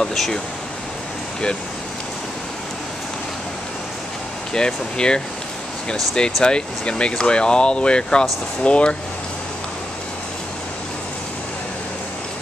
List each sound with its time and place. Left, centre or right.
0.0 s speech: centre
4.6 s speech: centre